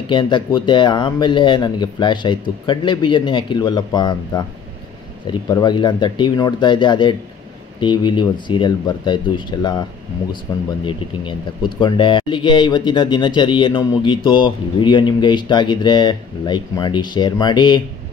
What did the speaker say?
ಅಂತ ಕೂತೆ. ಆಮೇಲೆ ನನಗೆ ಫ್ಲ್ಯಾಶ್ ಆಯಿತು, ಕಡಲೆ ಬೀಜನೇ ಹಾಕಿಲ್ವಲ್ಲಪ್ಪ ಅಂತ. ಸರಿ ಪರವಾಗಿಲ್ಲ ಅಂತ TV ನೋಡ್ತಾ ಇದ್ದೆ. ಅದೇ ಟಿವಿಲಿ ಒಂದು ಸೀರಿಯಲ್ ಬರ್ತಾಯಿತ್ತು. ಇಷ್ಟೆಲ್ಲ ಮುಗಿಸ್ಕೊಂಡು ಬಂದು ಎಡಿಟಿಂಗ್ ಅಂತ ಕೂತ್ಕೊಂಡೆ. ಅಲ್ಲಿಗೆ ಇವತ್ತಿನ ದಿನಚರಿ ಏನೋ ಮುಗೀತು. ಈ ವಿಡಿಯೋ ನಿಮಗೆ ಇಷ್ಟ ಆಗಿದ್ರೆ ಲೈಕ್ ಮಾಡಿ, ಶೇರ್ ಮಾಡಿ.